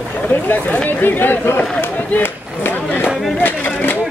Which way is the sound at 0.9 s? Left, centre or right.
Left.